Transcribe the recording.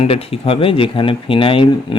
ঠিক হবে, যেখানে ফিনাইল।